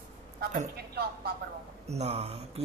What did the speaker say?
তারপরে chicken chop, পাপড় বাপড়। না।